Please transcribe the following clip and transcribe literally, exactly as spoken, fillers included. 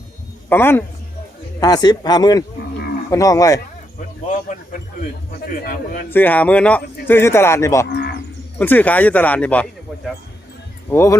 ประมาณ ห้าสิบห้าหมื่น เพิ่นห้องไว้ เพิ่นบ่เพิ่นเพิ่นคือเพิ่นซื้อหาเงิน ซื้อห้าหมื่นเนาะซื้ออยู่ตลาดนี่บ่ มันซื้อขายอยู่ตลาดนี่บ่ บ่จัก โอ้เพิ่น